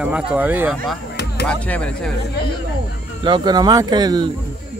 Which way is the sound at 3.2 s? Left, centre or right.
Centre.